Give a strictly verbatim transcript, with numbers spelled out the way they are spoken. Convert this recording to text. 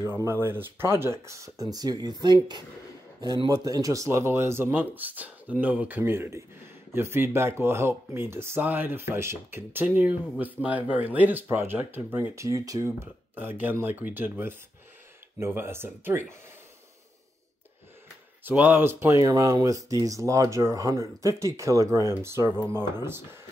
On my latest projects and see what you think and what the interest level is amongst the Nova community. Your feedback will help me decide if I should continue with my very latest project and bring it to YouTube again like we did with Nova S M three. So while I was playing around with these larger hundred fifty kilogram servo motors,